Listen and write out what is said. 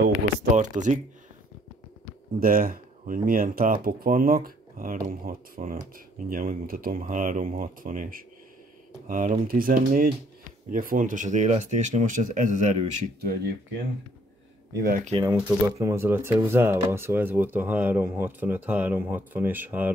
Videóhoz tartozik, de hogy milyen tápok vannak, 365, mindjárt megmutatom, 360 és 314. Ugye fontos az élesztésnél, most ez az erősítő egyébként. Mivel kéne mutogatnom, azzal a ceruzával, szóval ez volt a 365, 360 és